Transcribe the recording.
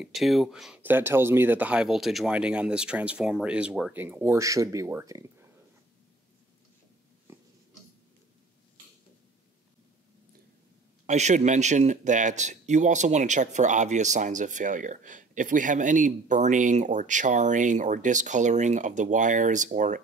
2. So that tells me that the high voltage winding on this transformer is working or should be working. I should mention that you also want to check for obvious signs of failure. If we have any burning or charring or discoloring of the wires or